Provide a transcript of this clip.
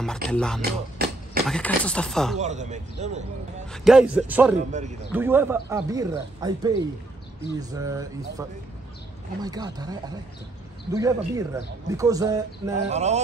Martellando. Ma che cazzo sta a fare? Guys, sorry. Do you have a beer? I pay. Is if. Oh my God, arrest. Do you have a beer? Because.